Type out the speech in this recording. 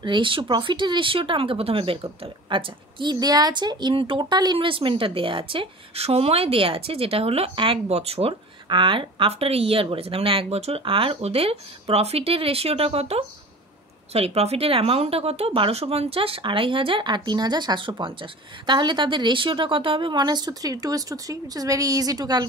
Ratio, প্রফিটের রেশিওটা আমাকে প্রথমে বের করতে হবে। আচ্ছা, কি দেয়া আছে? ইন টোটাল ইনভেস্টমেন্টটা দেয়া আছে, সময় দেয়া আছে যেটা হলো এক বছর, আর আফটার এ ইয়ার বলেছে, তার মানে এক বছর। আর ওদের প্রফিটের রেশিওটা কত, সরি, প্রফিটের অ্যামাউন্টটা কত? 1250, 2500 আর 3750। তাহলে তাদের রেশিওটা কত হবে? 1:3, 2:3, which is very easy to calculate.